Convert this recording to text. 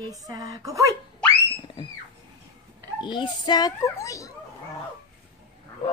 Isa kukuy. Isa kukuy.